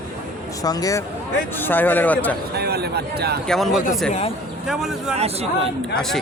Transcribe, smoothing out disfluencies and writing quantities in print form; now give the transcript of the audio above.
সঙ্গে শাহিওয়ালের বাচ্চা। কেমন বলতেছে? 80।